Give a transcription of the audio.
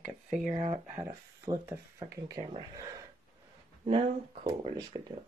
I could figure out how to flip the fucking camera. No? Cool, we're just gonna do it.